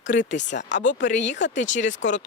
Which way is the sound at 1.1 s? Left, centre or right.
Left.